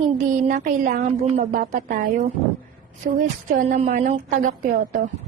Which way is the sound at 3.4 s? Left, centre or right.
Centre.